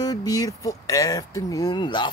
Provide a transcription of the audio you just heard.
Beautiful afternoon, Las